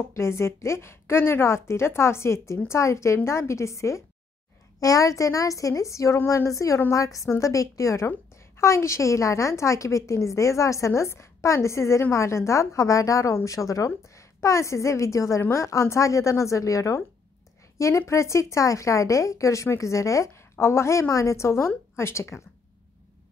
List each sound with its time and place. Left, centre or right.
0.1 s speech: left
4.7 s a woman's voice: left
20.5 s speech: left